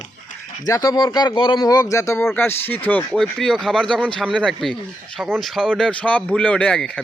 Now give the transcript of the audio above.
যত প্রকার গরম হোক, যত প্রকার শীত হোক, ওই প্রিয় খাবার যখন সামনে থাকবি তখন ওটা সব ভুলে ওটা আগে খাবি।